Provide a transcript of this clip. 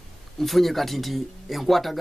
Nfunye kati nti enkwatagana.